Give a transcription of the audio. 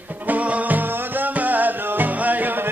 Ko.